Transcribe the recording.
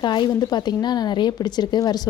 காய் வந்து பார்த்திங்கன்னா நிறைய பிடிச்சிருக்கு. வருஷம்.